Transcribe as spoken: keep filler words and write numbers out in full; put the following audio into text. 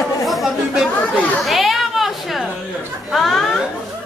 Pas du même côté. Et Roche. Hein?